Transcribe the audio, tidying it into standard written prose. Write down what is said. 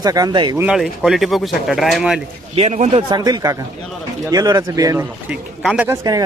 कांदा आहे, उन्हाळे. क्वालिटी बघू शकता, ड्राय माल आहे. बियाणं कोणतं होतं सांगतील काका? येलोराचं बियाणं. ठीक. कांदा कसं काय?